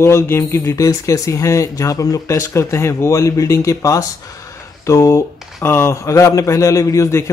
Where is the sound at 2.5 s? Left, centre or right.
Left.